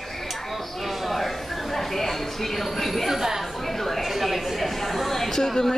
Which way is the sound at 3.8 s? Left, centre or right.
Centre.